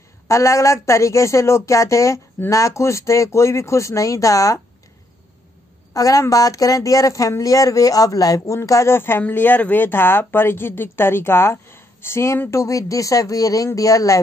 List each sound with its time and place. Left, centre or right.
0.3 s speech: left
5.9 s speech: left
8.6 s speech: left